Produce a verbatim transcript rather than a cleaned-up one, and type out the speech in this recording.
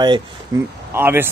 I obviously.